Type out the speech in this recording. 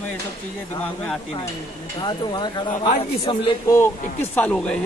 ये सब चीजें दिमाग में आती नहीं। आज इस हमले को 21 साल हो गए हैं।